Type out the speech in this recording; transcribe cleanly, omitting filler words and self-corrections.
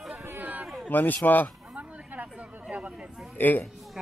מה נשמע? אמרנו לך לחזור ב-9:30.